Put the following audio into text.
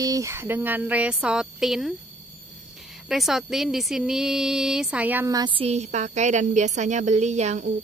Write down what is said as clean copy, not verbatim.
Dengan Resotin. Resotin di sini saya masih pakai dan biasanya beli yang